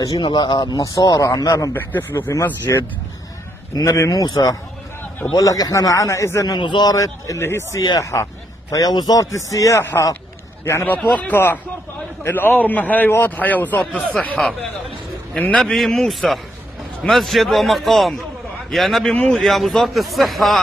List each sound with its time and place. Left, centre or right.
0.0 s a man's voice: left
1.7 s speech: left
2.7 s a man's voice: left
6.4 s a man's voice: left
6.9 s a man's voice: left; by 14.4 s centre
15.5 s speech: centre